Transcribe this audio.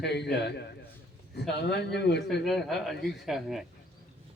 सामान्य मतदार हा अधिक शहाणा आहे.